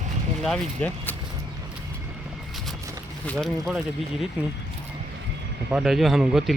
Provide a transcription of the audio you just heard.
એટલે આવી જ જાય. ગરમી પડે છે બીજી રીતની. પાડા જો સામે ગોતી.